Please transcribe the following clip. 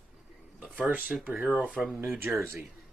The first superhero from New Jersey.